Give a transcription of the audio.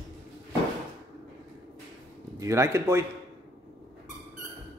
Do you like it, boy?